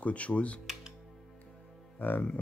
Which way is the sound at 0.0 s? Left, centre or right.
Left.